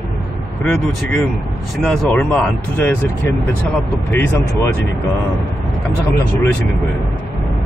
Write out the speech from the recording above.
그래도 지금 지나서 얼마 안 투자해서 이렇게 했는데 차가 또 배 이상 좋아지니까 깜짝깜짝 그렇지. 놀라시는 거예요.